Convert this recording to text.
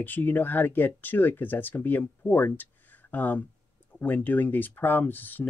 Make sure you know how to get to it, because that's going to be important when doing these problems, to